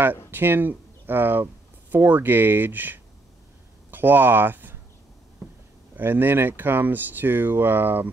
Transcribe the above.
Got 10 4 gauge cloth, and then it comes to